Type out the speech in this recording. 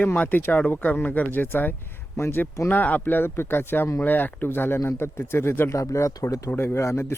मातीच्या आडवं करणं गरजेचं आहे. म्हणजे पुन्हा आपल्या पिकाच्या मुळ्या ॲक्टिव्ह झाल्यानंतर त्याचे रिझल्ट आपल्याला थोडे थोडे वेळाने दिसू.